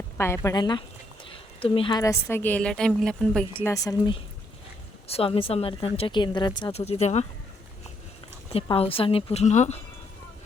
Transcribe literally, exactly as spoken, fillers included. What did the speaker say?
पाय पडायला. तुम्ही हा रस्ता गेल्या टायमिंगला पण बघितला असाल. मी स्वामी समर्थांच्या केंद्रात जात होती तेव्हा ते पावसाने पूर्ण.